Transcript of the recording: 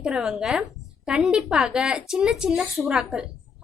இருக்கிறவங்க கண்டிப்பாக சின்ன சின்ன சூறாக்கள்.